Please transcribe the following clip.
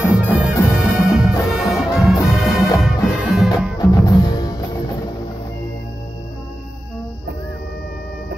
(no speech)